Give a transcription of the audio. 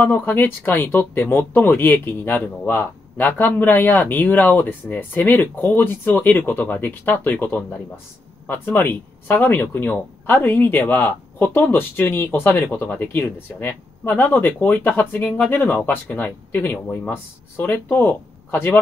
の景親にとって最も利益になるのは、中村や三浦をですね、攻める口実を得ることができたということになります。つまり、相模の国をある意味では、ほとんど手中に収めることができるんですよね。なので、こういった発言が出るのはおかしくないというふうに思います。それと、梶原